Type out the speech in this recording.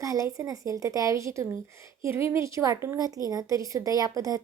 घालायचं नसेल तर त्याऐवजी तुम्ही हिरवी मिरची वाटून घातली ना तरीसुद्धा या पदार्थ.